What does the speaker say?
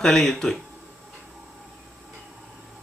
කළ යුතුයි.